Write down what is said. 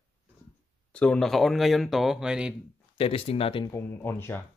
So naka-on ngayon to. Ngayon i-testing natin kung on siya.